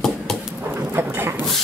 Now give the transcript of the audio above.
ទឹកខាក់។